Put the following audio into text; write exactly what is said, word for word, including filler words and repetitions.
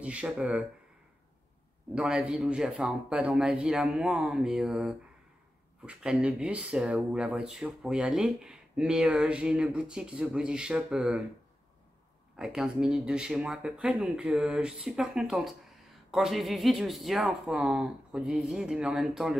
Shop euh, dans la ville où j'ai... Enfin, pas dans ma ville à moi, hein, mais euh, faut que je prenne le bus euh, ou la voiture pour y aller. Mais euh, j'ai une boutique The Body Shop euh, à quinze minutes de chez moi à peu près, donc euh, je suis super contente. Quand je l'ai vu vide, je me suis dit, ah, un produit vide, mais en même temps, le